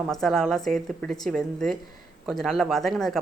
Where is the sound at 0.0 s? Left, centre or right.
Centre.